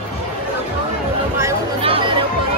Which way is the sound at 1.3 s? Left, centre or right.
Centre.